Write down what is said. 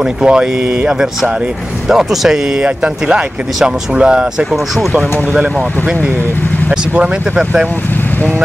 Con i tuoi avversari, però tu hai tanti like, diciamo, sei conosciuto nel mondo delle moto, quindi è sicuramente per te un